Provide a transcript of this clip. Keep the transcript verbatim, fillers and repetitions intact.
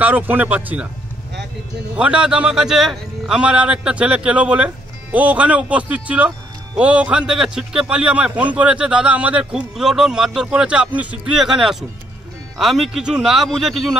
কারো ফোনে পাচ্ছি না। হঠাৎ আমার কাছে আমার আর একটা ছেলে কেলো বলে, ও ওখানে উপস্থিত ছিল, ও ওখান থেকে ছিটকে পালিয়ে আমায় ফোন করেছে, দাদা আমাদের খুব জোর মারধর করেছে, আপনি শীঘ্রই এখানে আসুন। আমি কিছু না বুঝে কিছু না।